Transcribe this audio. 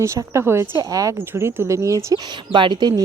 শাকটা হয়েছে, এক ঝুড়ি তুলে নিয়েছি বাড়িতে নিয়ে।